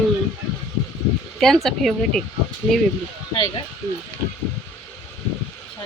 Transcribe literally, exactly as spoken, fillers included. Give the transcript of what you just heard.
त्यांचा फेवरेट आहे navy blue. आहे का?